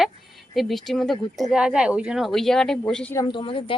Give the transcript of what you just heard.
তো বৃষ্টির মধ্যে ঘুরতে যাওয়া যায়, ওই জন্য ওই জায়গাটায় বসেছিলাম তোমাদের।